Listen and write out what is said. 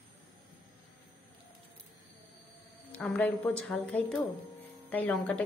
আমরা অল্প ঝাল খাই তো, তাই লঙ্কাটা।